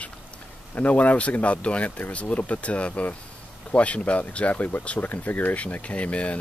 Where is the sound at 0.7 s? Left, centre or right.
Left.